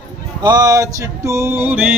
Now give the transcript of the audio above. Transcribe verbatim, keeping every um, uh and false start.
ఆ చిట్టూరి.